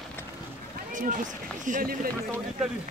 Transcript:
Je sais plus.